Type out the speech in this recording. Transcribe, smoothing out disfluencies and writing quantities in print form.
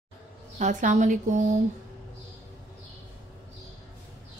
अस्सलाम वालेकुम।